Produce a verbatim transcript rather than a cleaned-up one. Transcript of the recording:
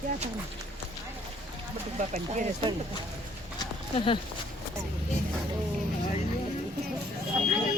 બાપાને ઘેરે.